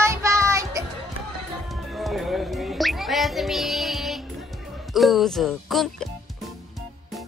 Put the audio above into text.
バイバイって。おやすみ。うずくんって。